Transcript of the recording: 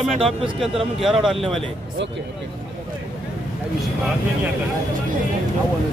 Government office के अंदर हम घेराव डालने वाले हैं।